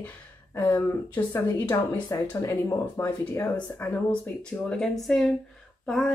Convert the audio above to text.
Just so that you don't miss out on any more of my videos, and I will speak to you all again soon. Bye.